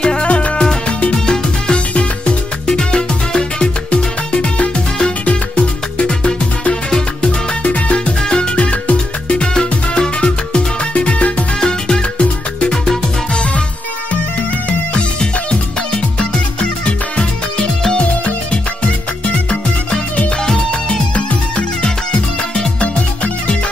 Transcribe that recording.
(no speech)